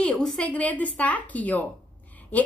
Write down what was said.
E o segredo está aqui, ó.